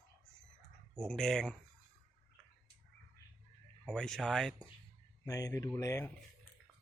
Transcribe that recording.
โอ่งแดง เอาไว้ใช้ ในฤดูแล้ง